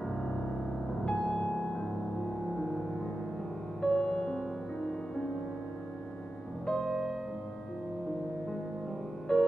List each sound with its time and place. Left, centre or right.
1.0 s music: centre
3.8 s music: centre
6.6 s music: centre
9.3 s music: centre